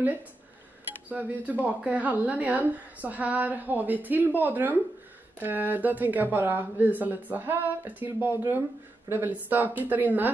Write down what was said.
Så är vi ju tillbaka i hallen igen. Så här har vi till badrum. Där tänker jag bara visa lite så här, ett till badrum. För det är väldigt stökigt där inne.